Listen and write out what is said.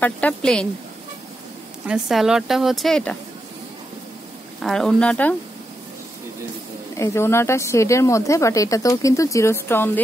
পাটটা প্লেন, সালোয়ারটা হচ্ছে এটা, আর ওড়নাটা এই যে ওড়নাটা শেডের মধ্যে, বাট এটাতেও কিন্তু জিরো স্টোন দিয়ে।